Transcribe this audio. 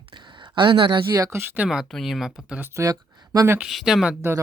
Ale na razie jakoś tematu nie ma po prostu. Jak mam jakiś temat do